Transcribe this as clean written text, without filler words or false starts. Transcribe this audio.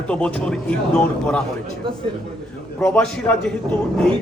এত বছর ইগনোর করা হয়েছে। প্রবাসীরা যেহেতু এই